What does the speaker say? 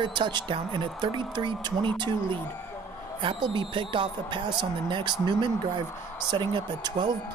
A touchdown and a 33-22 lead. Appleby picked off a pass on the next Newman drive, setting up a 12.